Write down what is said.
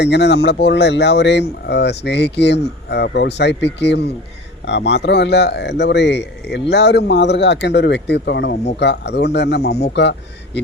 ഇങ്ങനെ നമ്മളെപ്പോലുള്ള എല്ലാവരെയും സ്നേഹിക്കുകയും പ്രോത്സാഹിപ്പിക്കുകയും മാത്രമല്ല, എന്താ പറയുക, എല്ലാവരും മാതൃക ആക്കേണ്ട ഒരു വ്യക്തിത്വമാണ് മമ്മൂക്ക. അതുകൊണ്ട് തന്നെ മമ്മൂക്ക.